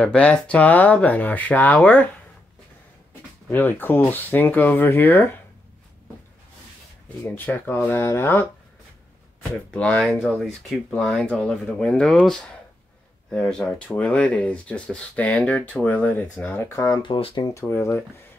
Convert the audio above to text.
Our bathtub and our shower. Really cool sink over here. You can check all that out. We have blinds, all these cute blinds all over the windows. There's our toilet. It is just a standard toilet. It's not a composting toilet.